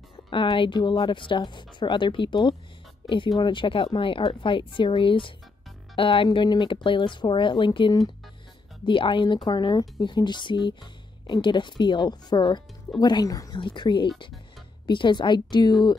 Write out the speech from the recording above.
I do a lot of stuff for other people. If you want to check out my Artfight series, I'm going to make a playlist for it, link in the eye in the corner. You can just see and get a feel for what I normally create, because I do